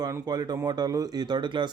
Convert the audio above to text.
అన్ quality టమోటాలు ఈ third class.